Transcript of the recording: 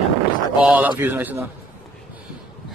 Oh, that view's nice enough.